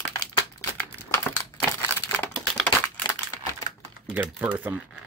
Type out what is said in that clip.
You gotta birth them.